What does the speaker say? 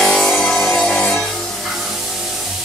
(no speech)